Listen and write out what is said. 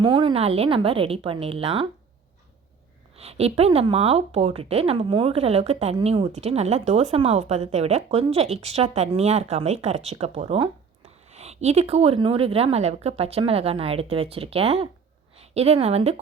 3 நாள்லேயே நம்ம ரெடி பண்ணிடலாம். இப்போ இந்த மாவு போட்டுட்டு நம்ம மூழ்கிற அளவுக்கு தண்ணி ஊற்றிட்டு நல்லா தோசை மாவு பதத்தை விட கொஞ்சம் எக்ஸ்ட்ரா தண்ணியாக இருக்க மாதிரி கரைச்சிக்க போகிறோம். இதுக்கு ஒரு 100 கிராம் அளவுக்கு பச்சை மிளகாய் நான் எடுத்து வச்சுருக்கேன். இதை நான் வந்து